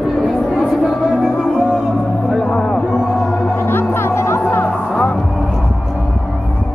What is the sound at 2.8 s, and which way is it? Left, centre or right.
Music, centre.